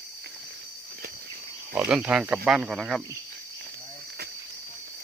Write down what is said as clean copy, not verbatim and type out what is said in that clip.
ขอเดินทางกลับบ้านก่อนนะครับ